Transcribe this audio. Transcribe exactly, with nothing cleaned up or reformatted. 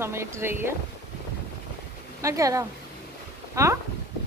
समेट रही है ना, क्या रहा? हाँ।